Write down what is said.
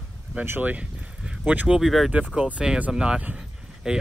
eventually, which will be very difficult seeing as I'm not a